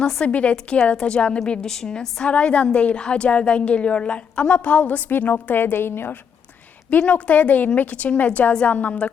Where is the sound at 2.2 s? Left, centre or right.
Left.